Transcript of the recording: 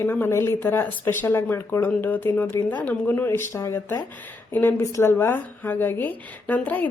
ಮನೇಲಿ ಈ ಥರ ಸ್ಪೆಷಲಾಗಿ ಮಾಡ್ಕೊಂಡು ತಿನ್ನೋದ್ರಿಂದ ನಮಗೂ ಇಷ್ಟ ಆಗುತ್ತೆ. ಇನ್ನೇನು ಬಿಸಿಲಲ್ವಾ, ಹಾಗಾಗಿ ನಂತರ.